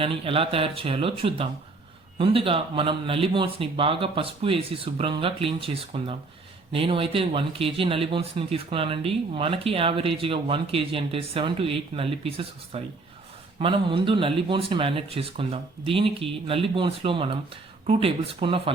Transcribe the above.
ఎలా తయారు చేయాలో చూద్దాం. ముందుగా మనం నల్లి బోన్స్ని బాగా పసుపు వేసి శుభ్రంగా క్లీన్ చేసుకుందాం. నేను అయితే 1 kg నల్లి బోన్స్ని తీసుకున్నానండి. మనకి యావరేజ్గా 1 kg అంటే 7 to 8 నల్లి పీసెస్ వస్తాయి. మనం ముందు నల్లి బోన్స్ని మ్యారినేట్ చేసుకుందాం. దీనికి నల్లి బోన్స్లో మనం 2 table spoon of